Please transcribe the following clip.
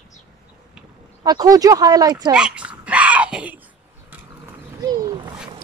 I called your highlighter. Next page!